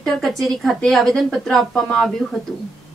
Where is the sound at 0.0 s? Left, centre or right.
Centre.